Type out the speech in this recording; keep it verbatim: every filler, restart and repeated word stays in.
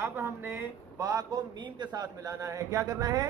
अब हमने बा को मीम के साथ मिलाना है। क्या करना है?